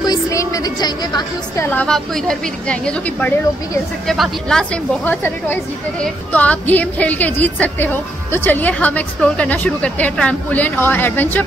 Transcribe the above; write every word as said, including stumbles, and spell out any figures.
इस लेन में दिख जाएंगे, बाकी उसके अलावा आपको इधर भी दिख जाएंगे जो कि बड़े लोग भी खेल सकते हैं। बाकी लास्ट टाइम बहुत सारे टॉयज जीते थे, तो आप गेम खेल के जीत सकते हो। तो चलिए हम एक्सप्लोर करना शुरू करते हैं ट्रैम्पोलिन और एडवेंचर।